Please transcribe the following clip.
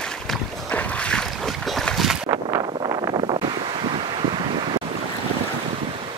(no speech)